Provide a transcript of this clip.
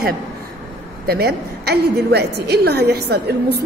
تمام. قال لي دلوقتي إيه اللي هيحصل؟ المسمار.